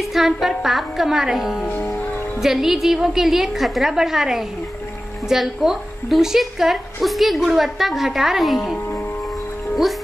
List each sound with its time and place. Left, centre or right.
0.1 s speech: centre
1.7 s music: left
2.4 s speech: centre